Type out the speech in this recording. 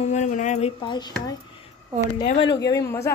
मैंने बनाया भाई पाई शाय और लेवल हो गया भाई, मज़ा।